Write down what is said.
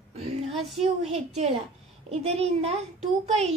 ಹಸಿವು ಹೆಚ್ಚಳ, ಇದರಿಂದ ತೂಕ.